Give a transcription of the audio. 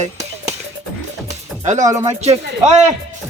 Hello hello, mic check. अय.